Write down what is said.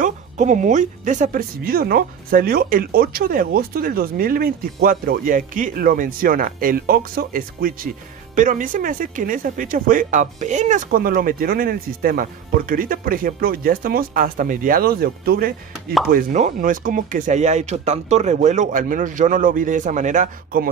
Como muy desapercibido, ¿no? Salió el 8 de agosto del 2024 y aquí lo menciona, el Oxxo Squishy. Pero a mí se me hace que en esa fecha fue apenas cuando lo metieron en el sistema, porque ahorita, por ejemplo, ya estamos hasta mediados de octubre y pues no es como que se haya hecho tanto revuelo, al menos yo no lo vi de esa manera como